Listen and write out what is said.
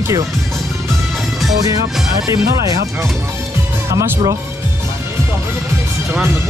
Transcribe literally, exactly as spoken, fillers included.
You. โอเคครับ ไอติมเท่าไหร่ครับ How much, bro? Cuman.